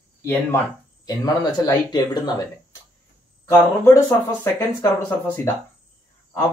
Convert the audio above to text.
N1. N1 എന്ന് വെച്ചാൽ light എവിടുന്നാ വരുന്നത്? Curved surface, second curved surface ഇതാ.